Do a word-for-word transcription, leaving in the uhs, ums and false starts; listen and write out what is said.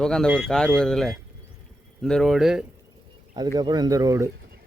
பக்கம் அந்த ஒரு கார் வருதுல்ல, இந்த ரோடு, அதுக்கப்புறம் இந்த ரோடு.